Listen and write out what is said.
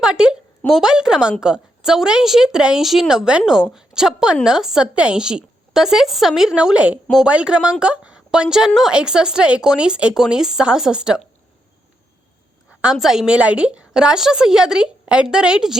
Patil, mobile क्रमांक 8483995687. तसेच Sameer Navale, mobile क्रमांक 9561191966. आमचा email ID rashtrasahyadri@